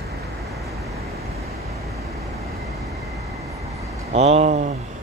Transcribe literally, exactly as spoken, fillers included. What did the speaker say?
아.